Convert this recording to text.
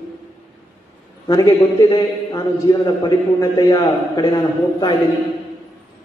ನನಗೆ ಗೊತ್ತಿದೆ, ನಾನು ಜೀವನದ ಪರಿಪೂರ್ಣತೆಯ ಕಡೆ ನಾನು ಹೋಗ್ತಾ ಇದ್ದೀನಿ.